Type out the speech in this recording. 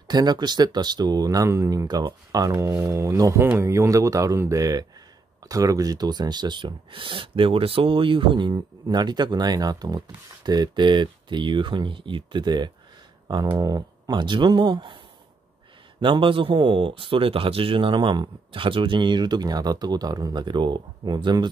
転落してった人何人か、の本読んだことあるんで、宝くじ当選した人に。で、俺そういう風になりたくないなと思っててっていう風に言ってて、まあ、自分も、ナンバーズ4ストレート87万、八王子にいる時に当たったことあるんだけど、もう全部。